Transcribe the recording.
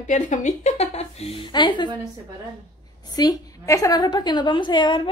Pierde a mí. Sí. Ah, es bueno separarlo. Sí, esa es la ropa que nos vamos a llevar.